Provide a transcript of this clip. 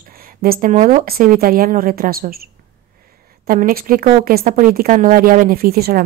De este modo se evitarían los retrasos. También explicó que esta política no daría beneficios a la